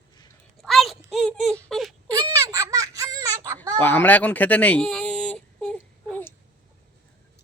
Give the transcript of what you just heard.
ও, আমরা এখন খেতে নেই।